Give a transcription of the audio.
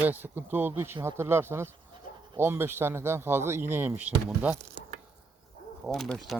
Ve sıkıntı olduğu için hatırlarsanız 15 taneden fazla iğne yemiştim bunda. 15 tane.